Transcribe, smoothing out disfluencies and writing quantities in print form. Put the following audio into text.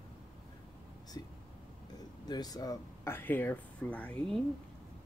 See, there's a hair flying.